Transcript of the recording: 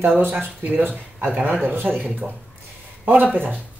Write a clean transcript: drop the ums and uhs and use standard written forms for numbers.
Invitados a suscribiros al canal de Rosa de Jericó. Vamos a empezar.